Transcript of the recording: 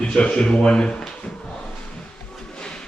Під час чергування.